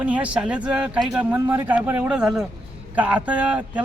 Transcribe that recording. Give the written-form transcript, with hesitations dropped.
पण ह्या शाळेचं काही मनमारी कारभार एवढं झालं का आता त्याला.